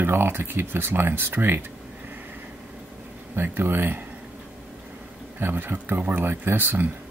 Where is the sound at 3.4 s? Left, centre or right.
Right.